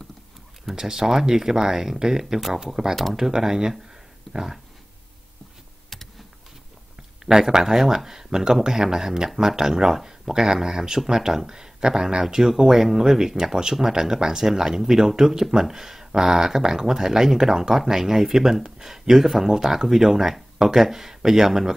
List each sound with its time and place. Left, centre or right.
0.7 s speech: centre
7.2 s speech: centre